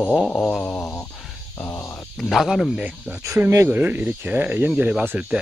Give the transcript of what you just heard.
나가는 맥, 출맥을 이렇게 연결해 봤을 때.